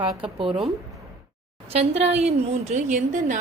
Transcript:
பார்க்க போகிறோம். சந்திராயன் 3 எந்த